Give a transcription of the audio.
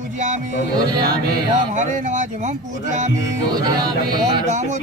पूजयामि। ओम हरे नमः जिह्वं पूजयामि। ओम दामोदर।